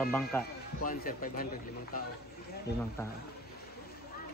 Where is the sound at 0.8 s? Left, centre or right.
Left.